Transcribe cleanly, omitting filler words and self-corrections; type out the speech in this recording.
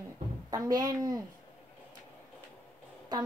También.